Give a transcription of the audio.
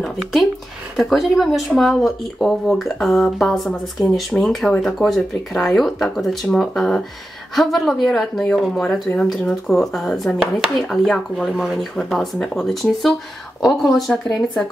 Ponoviti. Također imam još malo i ovog balzama za skidanje šminke, ovo je također pri kraju, tako da ćemo vrlo vjerojatno i ovo morati u jednom trenutku zamijeniti, ali jako volim ove njihove balzame, odlični su. Okoločna kremica.